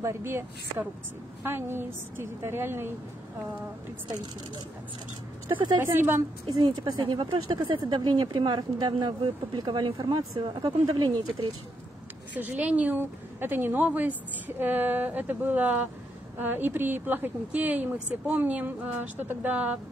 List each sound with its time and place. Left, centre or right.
0.0 s a woman's voice: right
5.5 s a woman's voice: right
5.8 s a woman's voice: right
6.5 s speech: right
7.6 s a woman's voice: right
12.4 s a woman's voice: right